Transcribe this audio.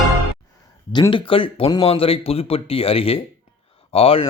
திண்டுக்கல் பொன்மாந்துறை புதுப்பட்டி அருகே ஆள்.